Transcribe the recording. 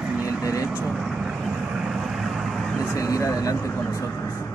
Ni el derecho de seguir adelante con nosotros.